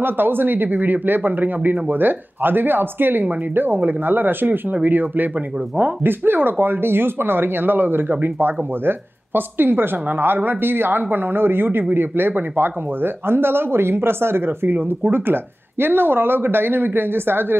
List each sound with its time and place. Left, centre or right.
0.0 s speech: right